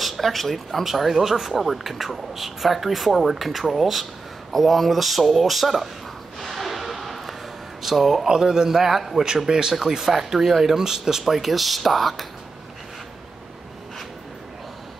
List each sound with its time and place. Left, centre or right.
0.0 s speech: centre
6.4 s a sound: centre
7.8 s speech: centre
8.3 s a man's voice: right
10.0 s a man's voice: centre